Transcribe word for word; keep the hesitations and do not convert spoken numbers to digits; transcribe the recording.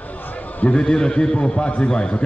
Dividido aqui por partes iguais, ok?